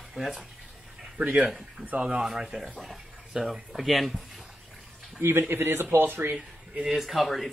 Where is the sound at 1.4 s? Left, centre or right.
Centre.